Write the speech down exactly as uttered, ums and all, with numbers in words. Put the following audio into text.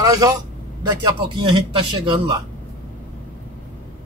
Marajó. Daqui a pouquinho a gente tá chegando lá.